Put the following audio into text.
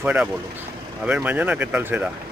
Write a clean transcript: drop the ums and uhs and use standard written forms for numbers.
Fuera bolos. A ver mañana qué tal se da.